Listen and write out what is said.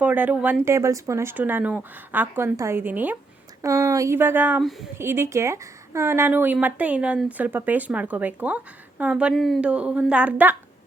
Powder 1 table ಸ್ಪೂನಷ್ಟು ನಾನು ಹಾಕ್ಕೊತಾ ಇದ್ದೀನಿ. ಇವಾಗ ಇದಕ್ಕೆ ನಾನು ಮತ್ತೆ ಇನ್ನೊಂದು ಸ್ವಲ್ಪ ಪೇಸ್ಟ್ ಮಾಡ್ಕೋಬೇಕು. ಒಂದು ಅರ್ಧ.